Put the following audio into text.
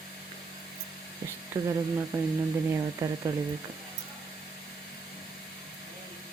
ಎಷ್ಟು ಗಲೀಜು ಮಾಡ್ಕೊಂಡು ಇನ್ನೊಂದು ದಿನ ಯಾವ ಥರ ತೊಳಿಬೇಕು.